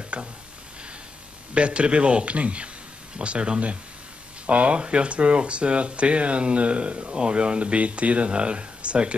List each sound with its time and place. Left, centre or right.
0.1 s speech: right
1.5 s speech: right
4.5 s speech: right
4.7 s speech: right